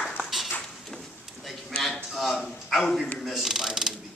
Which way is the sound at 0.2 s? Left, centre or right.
Centre.